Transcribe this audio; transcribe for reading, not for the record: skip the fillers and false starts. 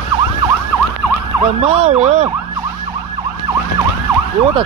Calmado, weón. Puta.